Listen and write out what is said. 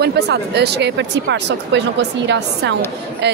O ano passado cheguei a participar, só que depois não consegui ir à sessão.